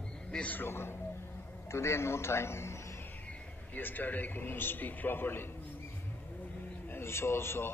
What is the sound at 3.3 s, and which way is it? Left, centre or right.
A man's voice, left.